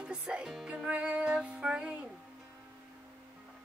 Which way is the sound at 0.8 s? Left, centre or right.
Centre.